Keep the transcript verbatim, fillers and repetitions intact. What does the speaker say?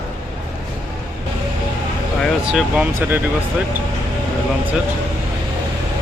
আর হচ্ছে বাম সাইডের রিভার সাইড লঞ্চের।